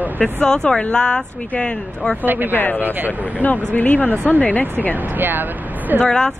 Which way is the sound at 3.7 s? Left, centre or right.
Left.